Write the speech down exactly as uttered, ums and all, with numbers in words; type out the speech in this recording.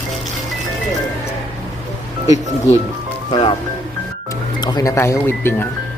It's good. Sarap. Okay na tayo with tinga.